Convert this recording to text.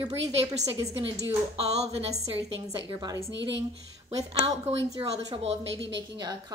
Your Breathe Vaporstick is going to do all the necessary things that your body's needing without going through all the trouble of maybe making a